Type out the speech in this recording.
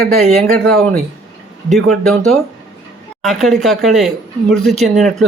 వెంకట్రావుని ఢీకొట్టడంతో అక్కడికక్కడే మృతి చెందినట్లు.